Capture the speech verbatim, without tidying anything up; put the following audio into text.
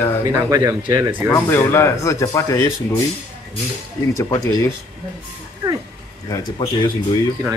Mimi nangoja mchele, sioni mchele. Mambo ya Ulaya. Sasa chapati ya Yesu ndio hii. Hii ni chapati ya Yesu. Ya, chapati ya Yesu ndio hiyo.